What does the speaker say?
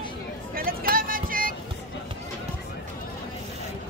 Okay, let's go, Magic!